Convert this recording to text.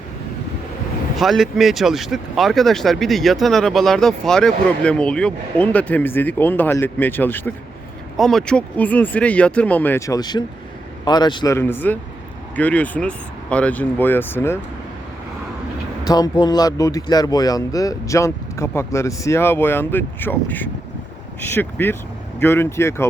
Halletmeye çalıştık. Arkadaşlar bir de yatan arabalarda fare problemi oluyor. Onu da temizledik. Onu da halletmeye çalıştık. Ama çok uzun süre yatırmamaya çalışın araçlarınızı. Görüyorsunuz aracın boyasını. Tamponlar, dodikler boyandı. Jant kapakları siyaha boyandı. Çok şık bir görüntüye kavuştu.